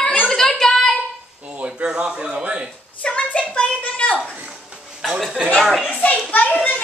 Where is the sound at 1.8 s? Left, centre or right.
Centre.